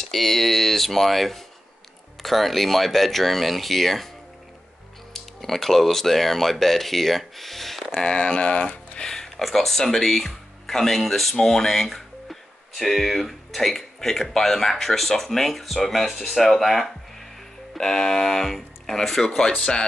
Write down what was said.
Is currently my bedroom in here. My clothes there, my bed here, and I've got somebody coming this morning to pick up by the mattress off me, so I've managed to sell that, and I feel quite sad.